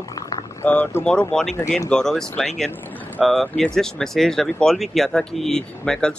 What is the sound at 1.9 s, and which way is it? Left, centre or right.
Speech, centre.